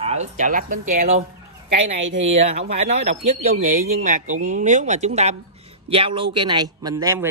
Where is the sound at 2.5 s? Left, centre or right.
Centre.